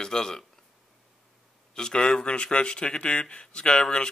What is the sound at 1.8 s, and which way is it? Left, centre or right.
Speech, centre.